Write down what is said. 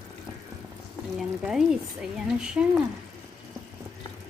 Ayan guys, ayan na siya.